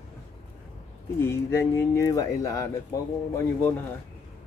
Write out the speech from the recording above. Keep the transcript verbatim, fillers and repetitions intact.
Cái gì ra như, như vậy là được bao, bao nhiêu vôn hả?